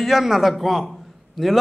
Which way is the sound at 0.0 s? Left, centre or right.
Centre.